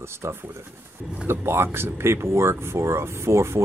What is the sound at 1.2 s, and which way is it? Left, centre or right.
Speech, right.